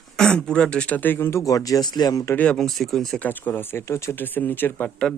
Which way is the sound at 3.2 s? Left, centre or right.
Left.